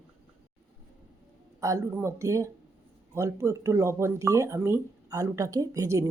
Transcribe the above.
আলুর মধ্যে অল্প একটু লবণ দিয়ে আমি আলুটাকে ভেজে নিব।